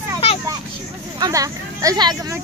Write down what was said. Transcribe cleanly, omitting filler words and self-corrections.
Hi, I'm back. I was trying to get my